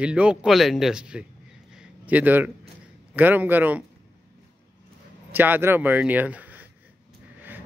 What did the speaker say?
لوکل انڈسٹری جدھر گرم گرم چادراں بننیاں۔